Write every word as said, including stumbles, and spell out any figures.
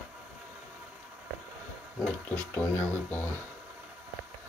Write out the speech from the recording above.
Вот то, что у меня выпало.